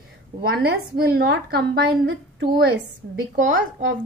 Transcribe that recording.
1s will not combine with 2s because of